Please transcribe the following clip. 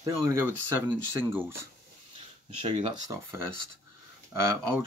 I think I'm going to go with the 7-inch singles and show you that stuff first. I'll